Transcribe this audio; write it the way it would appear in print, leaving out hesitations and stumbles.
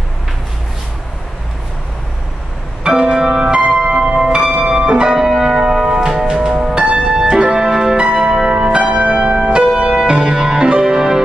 (no speech)